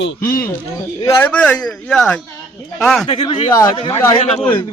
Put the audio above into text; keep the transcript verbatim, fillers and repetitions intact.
হুম। ইয়া ইয়া। হ্যাঁ। ইয়া।